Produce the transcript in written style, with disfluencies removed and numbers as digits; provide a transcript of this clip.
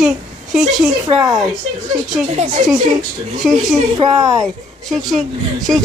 Shake, shake, fry. Shake, shake, shake, shake, shake, shake, fry. Shake, shake, shake.